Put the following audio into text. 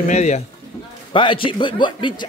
Y media.